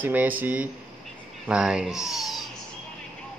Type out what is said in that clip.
Si Messi. Nice.